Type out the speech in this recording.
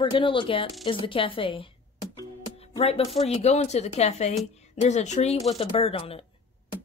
We're gonna look at is the cafe. Right before you go into the cafe, there's a tree with a bird on it.